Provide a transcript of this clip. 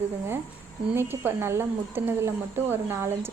இன்றைக்கி இப்போ நல்லா முத்துனதில் மட்டும் ஒரு 4-5.